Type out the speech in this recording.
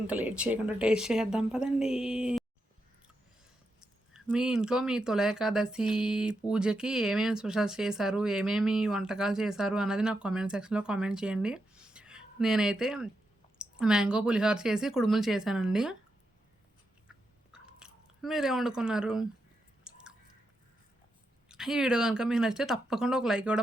ఇంకా లేట్ చేయకుండా టేస్ట్ చేద్దాం పదండి. మీ ఇంట్లో మీ తొలి ఏకాదశి పూజకి ఏమేమి స్పెషల్స్ చేశారు, ఏమేమి వంటకాలు చేశారు అన్నది నాకు కామెంట్ సెక్షన్లో కామెంట్ చేయండి. నేనైతే మ్యాంగో పులిహోర చేసి కుడుములు చేశానండి. మీరేం వండుకున్నారు? ఈ వీడియో కనుక మీకు నచ్చితే తప్పకుండా ఒక లైక్ ఇవ్వడం.